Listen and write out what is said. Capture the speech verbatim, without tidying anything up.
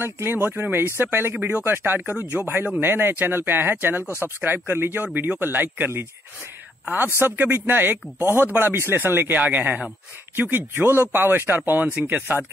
Clean Bhojpuri में। इससे पहले कि वीडियो का स्टार्ट करूं, जो भाई लोग नए नए चैनल पे आए हैं, चैनल को सब्सक्राइब कर लीजिए और वीडियो को लाइक कर लीजिए। आप सबके बीच ना एक बहुत बड़ा विश्लेषण लेके आ गए हैं हम, क्योंकि जो लोग पावर स्टार पवन सिंह के साथ।